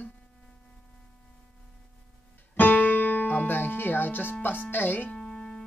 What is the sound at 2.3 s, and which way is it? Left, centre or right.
Music, left.